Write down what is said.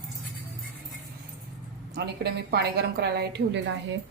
आणि इकडे मी पाणी गरम करायला ठेवलेलं आहे.